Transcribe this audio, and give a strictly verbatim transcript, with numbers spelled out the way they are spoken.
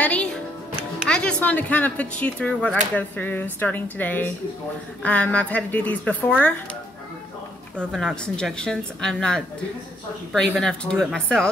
Ready? I just wanted to kind of put you through what I go through starting today. Um, I've had to do these before, Lovenox injections. I'm not brave enough to do it myself.